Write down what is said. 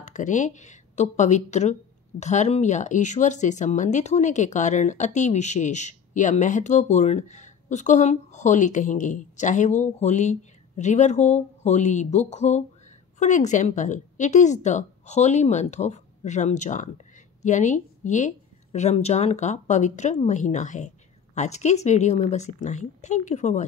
करें तो पवित्र, धर्म या ईश्वर से संबंधित होने के कारण अति विशेष या महत्वपूर्ण, उसको हम होली कहेंगे, चाहे वो होली रिवर हो, होली बुक हो। For example, it is the holy month of Ramzan, यानी ये रमजान का पवित्र महीना है। आज के इस वीडियो में बस इतना ही। Thank you for watching.